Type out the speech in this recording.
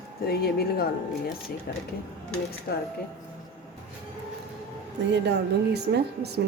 तो ये भी लगा लूँगी ऐसे ही करके मिक्स करके। तो ये डाल दूँगी इसमें।